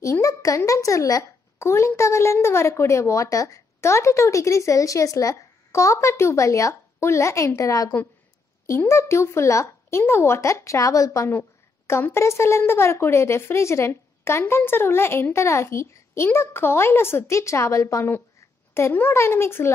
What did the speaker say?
இந்த கண்டென்சரில் கூலிங் டவர்லேருந்து வரக்கூடிய water 32 degree செல்சியஸில் காப்பர் டியூப் வழியாக உள்ள என்டர் ஆகும். இந்த டியூப் ஃபுல்லாக இந்த வாட்டர் ட்ராவல் பண்ணும். கம்ப்ரெசர்லேருந்து வரக்கூடிய ரெஃப்ரிஜரண்ட் கண்டென்சர் உள்ள என்டர் ஆகி இந்த காயிலை சுற்றி ட்ராவல் பண்ணும். தெர்மோடைனமிக்ஸ்.